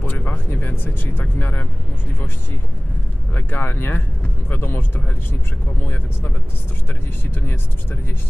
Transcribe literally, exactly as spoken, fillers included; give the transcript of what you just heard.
Porywach, nie więcej, czyli tak w miarę możliwości legalnie. Wiadomo, że trochę licznik przekłamuje, więc nawet to sto czterdzieści to nie jest sto czterdzieści.